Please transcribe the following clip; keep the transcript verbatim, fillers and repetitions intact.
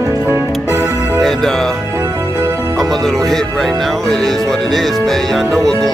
And uh, I'm a little hit right now. It is what it is, man. Y'all know what's going